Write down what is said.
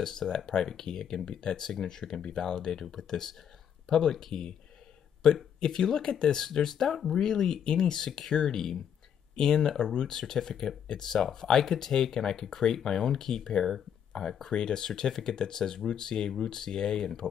To that private key. It can be, that signature can be validated with this public key. But if you look at this, there's not really any security in a root certificate itself. I could take and I could create my own key pair, create a certificate that says root CA, root CA, and put